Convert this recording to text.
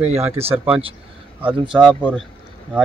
यहाँ के सरपंच आजम साहब और।